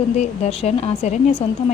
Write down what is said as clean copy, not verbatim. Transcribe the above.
దర్శన్ ఆ శరణ్య సొంతం.